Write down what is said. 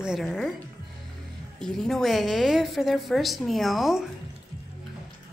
Litter, eating away for their first meal.